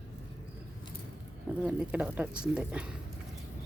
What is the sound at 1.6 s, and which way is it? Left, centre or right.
Speech, centre.